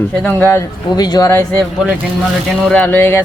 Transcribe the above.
সেদিন গাছ খুবই জ্বর আইছে, পলিটিন মলিটিন উড়া লয়ে গেছে।